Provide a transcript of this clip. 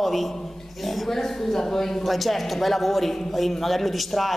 E su quella scusa poi Poi certo, poi lavori, poi magari lo distrai.